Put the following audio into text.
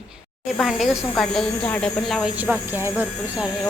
हे भांडे घासून काढले, अजून झाडं पण लावायची बाकी आहे भरपूर सारे.